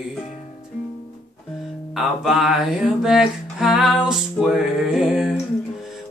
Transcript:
I'll buy a big house where.